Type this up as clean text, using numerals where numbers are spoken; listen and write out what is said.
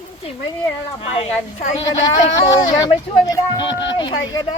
จริงไม่นี่แล้วเราไปกัน ใครก็ได้ 10 โมงแล้วไม่ช่วยไม่ได้ ใครก็ได้